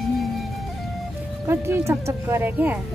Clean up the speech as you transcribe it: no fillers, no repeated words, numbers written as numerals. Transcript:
कति चकचक गरे क्या।